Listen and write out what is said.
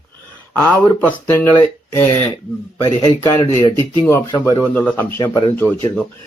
ആ ഒരു പ്രശ്നങ്ങളെ പരിഹരിക്കാനൊരു എഡിറ്റിംഗ് ഓപ്ഷൻ വരുമെന്നുള്ള സംശയം പലരും ചോദിച്ചിരുന്നു.